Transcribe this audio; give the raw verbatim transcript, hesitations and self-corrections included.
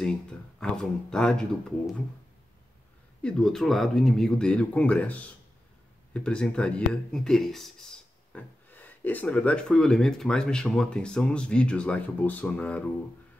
A vontade do povo, e do outro lado, o inimigo dele, o Congresso, representaria interesses, né? Esse, na verdade, foi o elemento que mais me chamou a atenção nos vídeos lá que o Bolsonaro